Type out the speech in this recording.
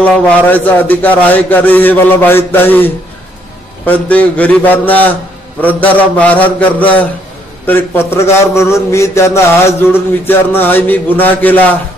मारायचा अधिकार आहे का नाही हे मला माहीत नाही, पण ते गरिबांना, वृद्धांना मारहाण करणं, तर एक पत्रकार म्हणून मी त्यांना हात जोडून विचारणं हा मी गुन्हा केला.